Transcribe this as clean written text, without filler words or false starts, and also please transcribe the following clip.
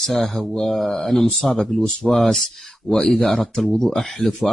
وأنا مصابة بالوسواس، وإذا أردت الوضوء أحلف.